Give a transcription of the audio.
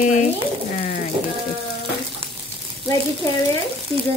Ha, gitu. Vegetarian season.